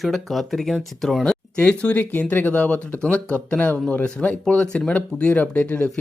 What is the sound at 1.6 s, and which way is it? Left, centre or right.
Speech, left.